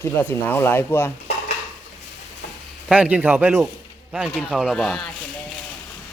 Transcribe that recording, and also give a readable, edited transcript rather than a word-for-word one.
คิดว่าสิหนาวหลายกว่า พากันกินข้าวไปลูกพากันกินข้าวแล้วบ่ กินแล้ว